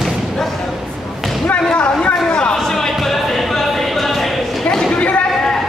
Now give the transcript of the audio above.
2枚見ながら、2枚見ながら。ケンジ首振れ。